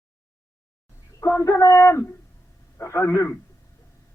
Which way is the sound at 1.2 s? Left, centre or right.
Left.